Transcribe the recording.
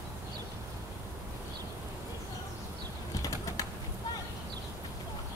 (no speech)